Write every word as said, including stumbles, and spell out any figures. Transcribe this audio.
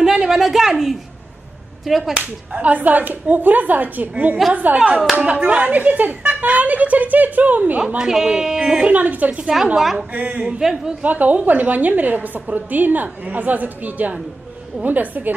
None banaganire turebe ko akira. Azakira, ukuri azakira, mukuru azakira. Nta n'igiceri, nta n'igiceri cy'icumi, mana we, ni ukuri nta n'igiceri cy'icumi Sawa. namuha. Wumve mvuge. Baka ahubwo ntibanyemerere gusa Claudine azaze twijyane, ubundi asigaye.